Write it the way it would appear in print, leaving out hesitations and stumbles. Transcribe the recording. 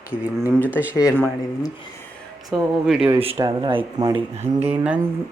ಹಾಕಿದ್ದೀನಿ, ನಿಮ್ಮ ಜೊತೆ ಶೇರ್ ಮಾಡಿದ್ದೀನಿ. ಸೊ ವಿಡಿಯೋ ಇಷ್ಟ ಆದರೆ ಲೈಕ್ ಮಾಡಿ. ಹಾಗೆ ನನ್ನ.